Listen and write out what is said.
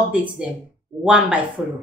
Ɔpdet dɛn wan bay fala.